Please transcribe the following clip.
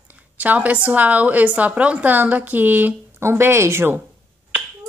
Tchau, pessoal. Eu estou aprontando aqui. Um beijo.